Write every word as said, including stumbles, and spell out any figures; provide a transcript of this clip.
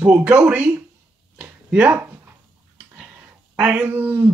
Support Goldie. Yeah. And.